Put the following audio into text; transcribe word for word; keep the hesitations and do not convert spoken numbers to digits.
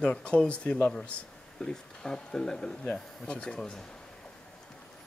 No, close the levers. Lift up the lever. Yeah, which is Okay. closing.